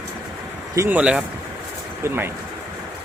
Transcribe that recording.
ทิ้งหมดเลยครับ ขึ้นใหม่